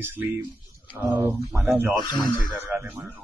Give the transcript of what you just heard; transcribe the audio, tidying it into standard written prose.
మన జాబ్స్ మంచిగా జరగాలి, మన.